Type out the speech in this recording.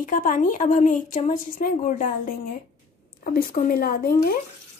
का पानी। अब हम 1 चम्मच इसमें गुड़ डाल देंगे। अब इसको मिला देंगे।